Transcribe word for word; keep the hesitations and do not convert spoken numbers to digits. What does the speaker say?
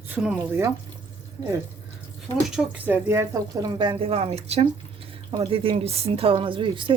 Sunum oluyor. Evet. Sonuç çok güzel. Diğer tavuklarımı ben devam edeceğim. Ama dediğim gibi sizin tavanız büyükse.